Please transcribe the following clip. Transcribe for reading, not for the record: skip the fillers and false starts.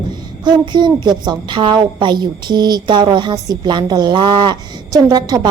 เพิ่มขึ้นเกือบ 2 เท่าไปอยู่ที่ 950 ล้านดอลลาร์ จนรัฐบาล